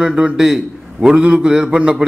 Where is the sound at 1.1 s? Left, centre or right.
Right.